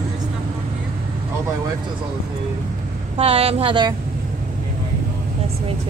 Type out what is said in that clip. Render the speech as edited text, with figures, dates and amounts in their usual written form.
Oh, my wife does all the painting. Hi, I'm Heather. Nice to meet you.